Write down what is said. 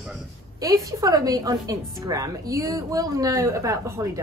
If you follow me on Instagram, you will know about the Holly.